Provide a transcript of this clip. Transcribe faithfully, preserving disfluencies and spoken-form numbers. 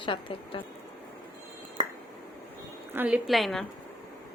সাথে একটা lip liner.